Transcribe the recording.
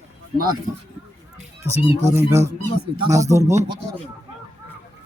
কিছুক্ষণ পর আমরা মাছ ধরবো।